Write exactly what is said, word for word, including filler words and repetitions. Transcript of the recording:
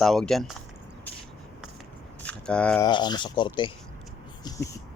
Tawag dyan. Naka ano sa korte.